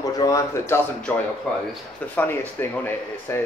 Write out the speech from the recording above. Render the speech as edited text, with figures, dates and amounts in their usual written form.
Dryer that doesn't dry your clothes. The funniest thing on it, it says